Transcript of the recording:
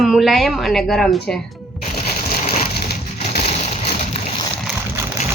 મુલાયમ અને ગરમ છે.